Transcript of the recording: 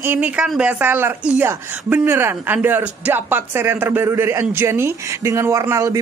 Ini kan best seller. Iya, beneran. Anda harus dapat serian terbaru dari Anjani dengan warna lebih